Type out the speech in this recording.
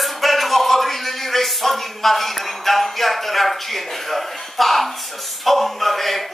Stu bello coccodrillo gli resta ogni mattina dint' a nu piatto d'argiento, panza, stommaco e.